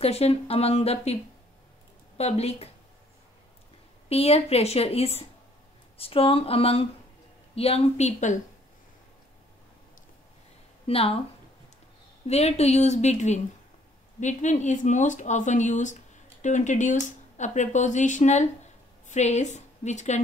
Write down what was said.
Discussion among the public. Peer pressure is strong among young people. Now, where to use between? Between is most often used to introduce a prepositional phrase which